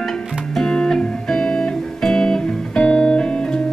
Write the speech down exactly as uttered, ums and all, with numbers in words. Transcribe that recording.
(no speech)